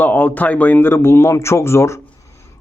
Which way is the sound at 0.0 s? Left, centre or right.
Left.